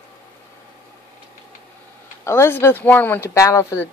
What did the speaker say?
Elizabeth Warren went to battle for the